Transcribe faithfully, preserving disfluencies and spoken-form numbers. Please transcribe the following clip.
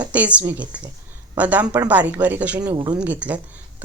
तेच मी घेतले. बदाम पण बारीक बारीक असे निवडून घेतलेत.